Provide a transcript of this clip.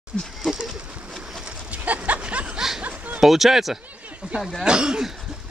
Получается? Ага.